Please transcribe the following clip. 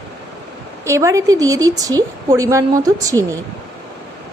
এবার এতে দিয়ে দিচ্ছি পরিমাণ মতো চিনি।